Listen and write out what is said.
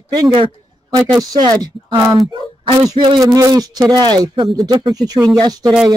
Finger, like I said, I was really amazed today from the difference between yesterday.